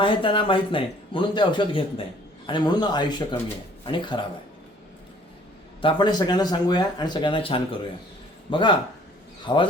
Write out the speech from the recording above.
आहे त्यांना माहीत नाही, म्हणून ते औषध घेत नाही आणि म्हणून आयुष्य कमी आहे आणि खराब आहे. तर आपण हे सगळ्यांना सांगूया आणि सगळ्यांना छान करूया. बघा, हवा.